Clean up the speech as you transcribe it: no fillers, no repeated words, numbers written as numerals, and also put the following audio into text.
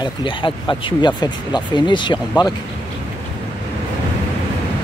على كل حال بقات شوية في la finition برك.